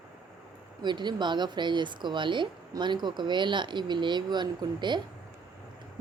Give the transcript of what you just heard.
వీటిని బాగా ఫ్రై చేసుకోవాలి. మనకు ఒకవేళ ఇవి లేవు అనుకుంటే.